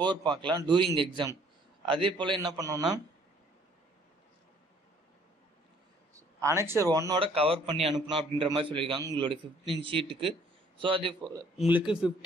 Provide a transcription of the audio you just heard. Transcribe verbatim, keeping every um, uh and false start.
Four பார்க்கலாம், touring exam. அதே போல் என்ன பண்ணோம்னா அனெக்சர் ஒன்னோட கவர் பண்ணி அனுப்பணும் அப்படின்ற மாதிரி சொல்லியிருக்காங்க உங்களோட ஃபிஃப்டீன் ஷீட்டுக்கு. ஸோ அதே போல் உங்களுக்கு ஃபிஃப்டி.